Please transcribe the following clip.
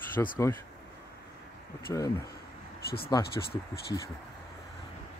Przyszedł skądś. Zobaczymy. 16 sztuk puściliśmy.